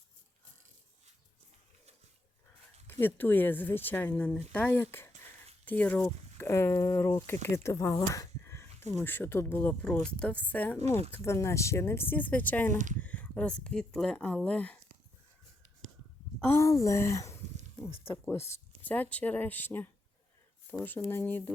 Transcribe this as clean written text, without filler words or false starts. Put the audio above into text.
Квітує, звичайно, не та, як ті роки квітувала, тому що тут було просто все. Ну, вона ще не всі, звичайно, розквітли, але ось так ось ця черешня теж на ній.